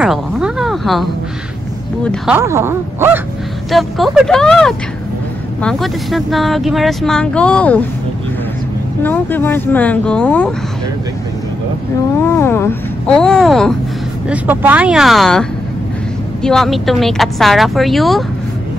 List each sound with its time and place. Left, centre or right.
0.0 s speech: centre
2.0 s speech: centre
9.0 s speech: centre
12.2 s speech: centre
16.4 s speech: centre